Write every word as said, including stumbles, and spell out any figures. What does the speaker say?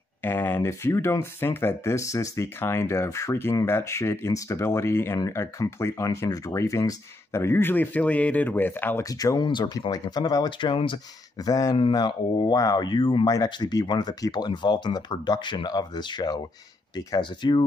And if you don't think that this is the kind of shrieking batshit instability and uh, complete unhinged ravings that are usually affiliated with Alex Jones or people making fun of Alex Jones, then uh, wow, you might actually be one of the people involved in the production of this show. Because if you